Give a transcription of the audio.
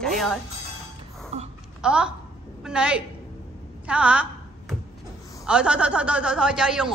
Chạy rồi. Ơ, Minnie sao hả? Ờ thôi thôi thôi thôi thôi thôi cho vô ngủ.